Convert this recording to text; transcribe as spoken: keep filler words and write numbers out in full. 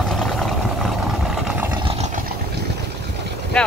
Now,